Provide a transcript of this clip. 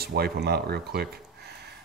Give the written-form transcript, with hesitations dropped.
Wipe them out real quick.